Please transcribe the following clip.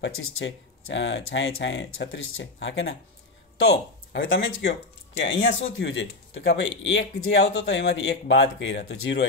25 છે, છાંયે છાંયે 36 છે, હા કે ના? તો હવે તમે જ કહો કે અહીંયા શું થયું છે? તો કે ભાઈ, એક જે આવતો હતો એમાંથી એક બાદ કર્યા તો 0.